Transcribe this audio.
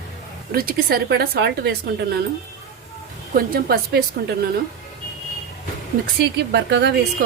రుచికి సరిపడా సాల్ట్ వేసుకుంటున్నాను. కొంచెం పసుపు వేసుకుంటున్నాను. మిక్సీకి బరకగా వేసుకో.